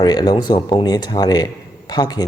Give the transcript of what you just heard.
တွေအလုံးစုံပုံနှင်းထားတဲ့ဖခင်။